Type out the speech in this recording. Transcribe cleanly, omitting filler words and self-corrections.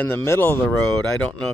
In the middle of the road, I don't know